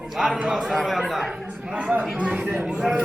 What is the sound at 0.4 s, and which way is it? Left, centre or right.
Speech, centre.